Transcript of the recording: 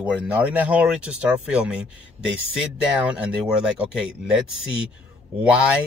Were not in a hurry to start filming. They sit down and they were like, okay, let's see why.